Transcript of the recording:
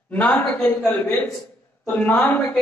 Non mechanical waves, तो non